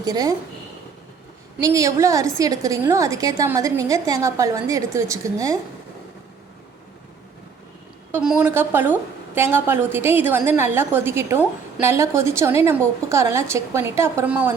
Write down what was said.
நீங்கள் எவ்வளோ அரிசி எடுக்கிறீங்களோ அதுக்கேற்ற மாதிரி நீங்கள் தேங்காய் பால் வந்து எடுத்து வச்சுக்கோங்க. இப்போ 3 கப் அளவு தேங்காய் பால் ஊற்றிட்டேன். இது வந்து நல்லா கொதிக்கட்டும். நல்லா கொதித்தோடனே நம்ம உப்பு காரம்லாம் செக் பண்ணிவிட்டு அப்புறமா வந்து.